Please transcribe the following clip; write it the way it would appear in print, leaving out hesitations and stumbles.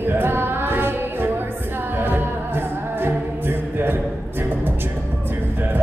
By your side.